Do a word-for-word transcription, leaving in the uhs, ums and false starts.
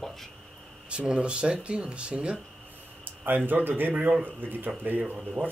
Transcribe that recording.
Watch. Simone Rossetti, singer. I'm Giorgio Gabriel, the guitar player of The Watch.